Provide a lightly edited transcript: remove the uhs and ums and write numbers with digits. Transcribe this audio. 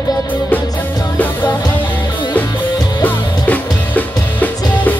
Batu macam.